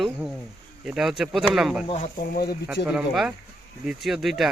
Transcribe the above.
এটা হচ্ছে প্রথম নাম্বার। হাত পা লম্বা, বিচিও দুইটা।